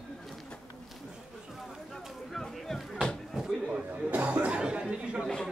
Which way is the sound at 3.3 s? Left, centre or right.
Centre.